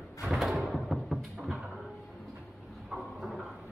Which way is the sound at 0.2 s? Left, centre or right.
Centre.